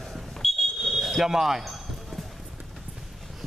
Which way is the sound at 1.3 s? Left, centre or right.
Centre.